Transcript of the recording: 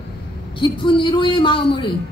깊은 위로의 마음을.